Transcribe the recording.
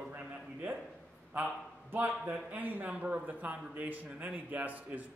Program that we did, but that any member of the congregation and any guest is